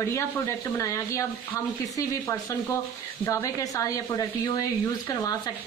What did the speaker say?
बढ़िया प्रोडक्ट बनाया कि अब हम किसी भी पर्सन को दावे के साथ ये प्रोडक्ट जो है यूज़ करवा सकते।